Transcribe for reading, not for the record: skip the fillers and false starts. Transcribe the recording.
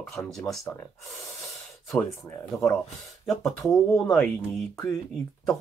感じましたね。そうですね。だから、やっぱ島内に行った。